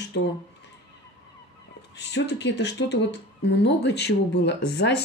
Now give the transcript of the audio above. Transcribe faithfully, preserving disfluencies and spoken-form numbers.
Что все-таки это что-то вот много чего было. За.